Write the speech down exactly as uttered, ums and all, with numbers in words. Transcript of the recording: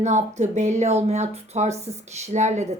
Ne yaptığı belli olmayan tutarsız kişilerle de.